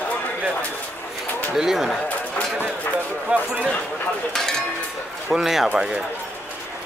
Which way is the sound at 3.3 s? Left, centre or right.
Right.